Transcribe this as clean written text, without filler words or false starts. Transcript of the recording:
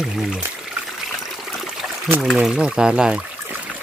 แม่นบ่ บ่แม่นบ่ ตาลาย